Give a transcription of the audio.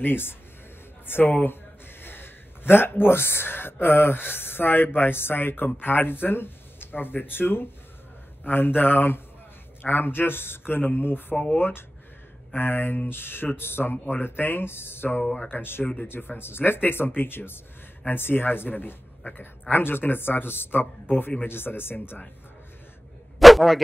Least. So that was a side-by-side comparison of the two, and I'm just gonna move forward and shoot some other things so I can show you the differences. Let's take some pictures and see how it's gonna be. Okay, I'm just gonna start to stop both images at the same time. All right.